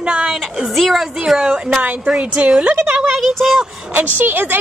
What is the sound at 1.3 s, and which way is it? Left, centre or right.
A woman's voice, centre.